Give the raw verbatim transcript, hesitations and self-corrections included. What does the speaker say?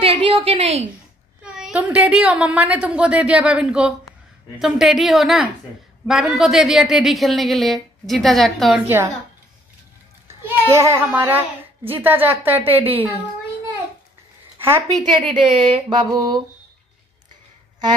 Teddy हो कि नहीं? तुम टेडी हो, मम्मा ने तुमको दे दिया बाबिन को। तुम टेडी हो ना, बाबिन को दे दिया टेडी खेलने के लिए, जीता जागता। और क्या, ये है हमारा जीता जागता teddy. Happy teddy day Babu.